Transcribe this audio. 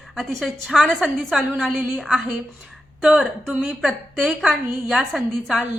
अतिशय छान संधी चालून आलेली आहे. तर तुम्ही प्रत्येकाने या संधीचा